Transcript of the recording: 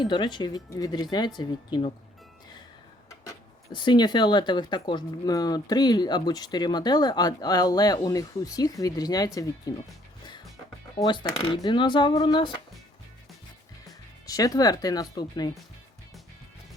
До речі, відрізняється відтінок. Синьо-фіолетових також 3 або 4 модели, але у них усіх відрізняється відтінок. Ось такий динозавр у нас. Четвертий наступний.